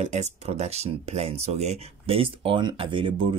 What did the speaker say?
As production plans, okay, based on available.